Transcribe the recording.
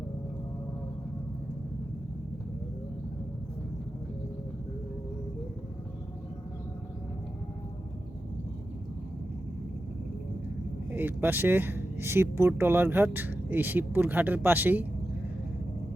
এই পাশে শিবপুর ট্রলার ঘাট, এই শিবপুর ঘাটের পাশেই।